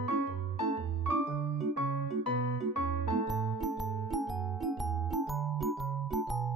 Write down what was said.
(no speech)